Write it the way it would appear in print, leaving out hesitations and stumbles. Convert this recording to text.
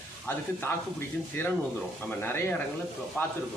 அதுக்கு தாக்கு பிடிக்கும் திறன் வந்துடும். நம்ம நிறைய இடங்களில் பார்த்துருக்கோம்.